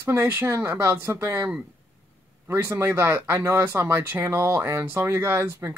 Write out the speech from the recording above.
Explanation about something recently that I noticed on my channel, and some of you guys been